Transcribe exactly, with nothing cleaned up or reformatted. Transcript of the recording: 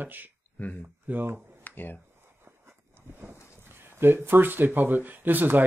Mm-hmm. So Yeah. The first they published, this is